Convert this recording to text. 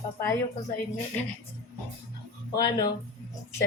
Papayo ko sa inyo, guys. O ano,